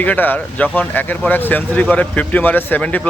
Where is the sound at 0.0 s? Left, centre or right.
Left.